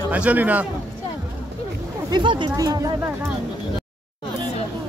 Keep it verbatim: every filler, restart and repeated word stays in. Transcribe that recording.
Angelina. Mi fate il video? Vai, vai, vai.